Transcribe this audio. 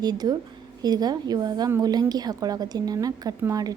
ಇದ್ದು ಈಗ ಇವಾಗ ಮೂಲಂಗಿ ಹಾಕೊಳಕತ್ತೀನಿ ನಾನು ಕಟ್ ಮಾಡಿ.